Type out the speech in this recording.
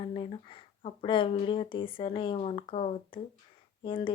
నేను అప్పుడే ఆ వీడియో తీసాను, ఏమనుకోవద్దు. ఏంది.